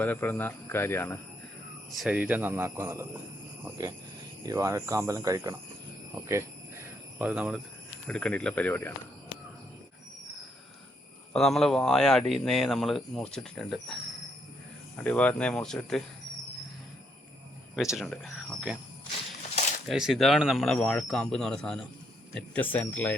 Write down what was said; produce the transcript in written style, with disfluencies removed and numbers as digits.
ഉപകാരപ്പെടുന്ന കാര്യമാണ് ശരീരം നന്നാക്കുക എന്നുള്ളത്. ഓക്കെ, ഈ വാഴക്കാമ്പലം കഴിക്കണം. ഓക്കെ, അപ്പോൾ അത് നമ്മൾ എടുക്കേണ്ടിയിട്ടുള്ള പരിപാടിയാണ്. അപ്പോൾ നമ്മൾ വായ അടിയുന്നേ നമ്മൾ മുറിച്ചിട്ടിട്ടുണ്ട്, അടിഭാഗത്തിനെ മുറിച്ചിട്ട് വെച്ചിട്ടുണ്ട്. ഓക്കെ ഗൈസ്, ഇതാണ് നമ്മളെ വാഴക്കാമ്പ് എന്ന് പറയുന്ന സാധനം. ഏറ്റവും സെൻട്രലായിട്ട്.